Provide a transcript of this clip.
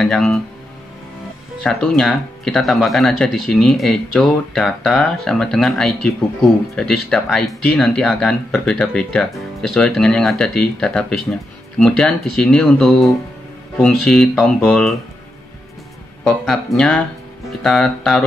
Yang satunya kita tambahkan aja di sini echo data sama dengan ID buku. Jadi setiap ID nanti akan berbeda-beda sesuai dengan yang ada di database-nya. Kemudian di sini untuk fungsi tombol pop-up-nya kita taruh.